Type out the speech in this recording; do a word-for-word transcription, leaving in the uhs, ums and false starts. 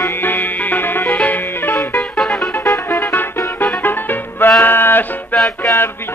Βάστα καρδιά.